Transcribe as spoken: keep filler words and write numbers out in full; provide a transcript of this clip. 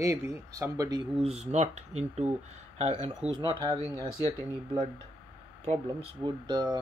Maybe somebody who's not into have and who's not having as yet any blood problems would uh,